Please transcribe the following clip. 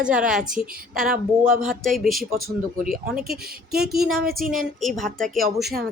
যারা আছি তারা বৌয়া ভাতটাই বেশি পছন্দ করি। অনেকে কে কী নামে চিনেন এই ভাতটাকে অবশ্যই আমাকে।